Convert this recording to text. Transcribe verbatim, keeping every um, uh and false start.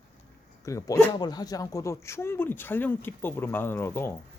그러니까 뽀샵을 하지 않고도 충분히 촬영 기법으로만으로도.